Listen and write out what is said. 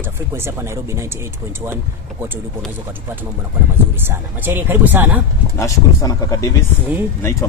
Frequency hapa Nairobi 98.1, kokote ulipo unaweza ukatupata, mambo yanakuwa na mazuri sana. Macharia, karibu sana. Nashukuru sana kaka Davis. Naitwa